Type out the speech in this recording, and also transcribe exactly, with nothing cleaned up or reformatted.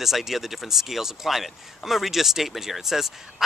This idea of the different scales of climate. I'm going to read you a statement here. It says,